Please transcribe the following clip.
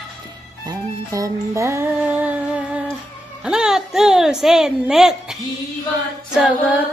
빰빰밤. 하나, 둘, 셋, 넷. 이것저것.